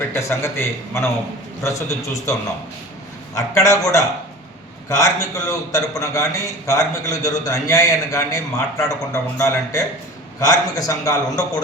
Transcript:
పెట్టే సంగతి మనం ప్రస్తుతం చూస్తూ ఉన్నాం. అక్కడ కూడా కార్మికులు తరపున కానీ, కార్మికులకు జరుగుతున్న అన్యాయాన్ని కానీ మాట్లాడకుండా ఉండాలంటే కార్మిక సంఘాలు ఉండకూడదు.